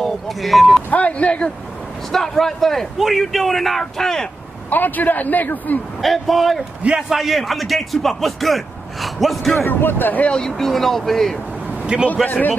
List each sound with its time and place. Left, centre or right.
0.0 s speech: centre
0.8 s speech: left
2.1 s a man's voice: centre
4.6 s a man's voice: left
5.9 s a man's voice: centre
9.7 s speech: left
10.3 s a man's voice: centre
11.8 s a man's voice: centre
12.3 s a man's voice: left